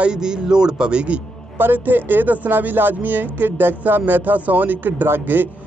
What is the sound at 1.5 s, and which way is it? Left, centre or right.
Speech, right.